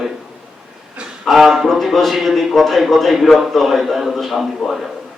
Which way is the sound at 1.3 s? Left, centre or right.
Centre.